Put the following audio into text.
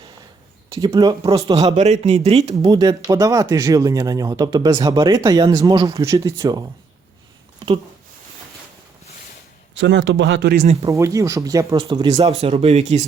Тільки просто габаритний дріт буде подавати живлення на нього. Тобто без габарита я не зможу включити цього. Тут занадто багато різних проводів, щоб я просто врізався, робив якісь.